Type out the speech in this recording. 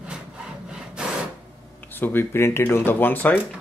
So we printed on the one side.